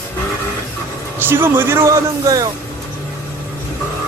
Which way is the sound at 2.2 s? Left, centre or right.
Right.